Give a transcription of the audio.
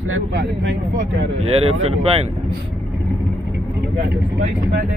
They about to paint the fuck out of it. Yeah, they finna paint it. Got the space back there.